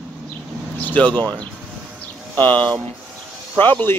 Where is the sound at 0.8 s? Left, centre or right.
Left.